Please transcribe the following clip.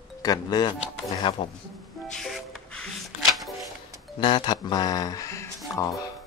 เกริ่นเรื่องนะครับผม หน้าถัดมา อ๋อ